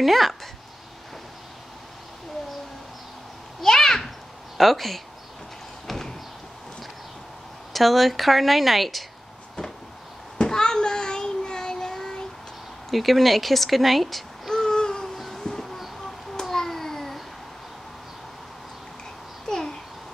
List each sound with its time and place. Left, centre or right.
0.0 s speech: centre
3.6 s a sound: centre
4.6 s speech: centre
5.9 s door: centre
7.7 s speech: centre
10.3 s child singing: centre
12.9 s speech: centre
14.5 s a sound: centre
15.1 s a sound: centre
19.4 s babbling: centre